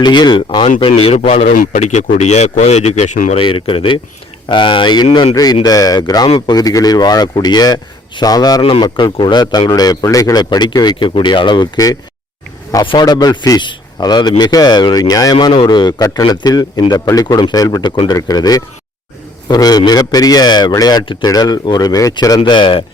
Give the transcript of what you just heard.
பள்ளியில் ஆண் பெண் இருபாலரும் படிக்கக்கூடிய கோ எஜுகேஷன் முறை இருக்கிறது. இன்னொன்று, இந்த கிராம பகுதிகளில் வாழக்கூடிய சாதாரண மக்கள் கூட தங்களுடைய பிள்ளைகளை படிக்க வைக்கக்கூடிய அளவுக்கு அஃபோர்டபுள் ஃபீஸ், அதாவது மிக ஒரு நியாயமான ஒரு கட்டணத்தில் இந்த பள்ளிக்கூடம் செயல்பட்டு கொண்டிருக்கிறது. ஒரு மிகப்பெரிய விளையாட்டு திடல், ஒரு மிகச்சிறந்த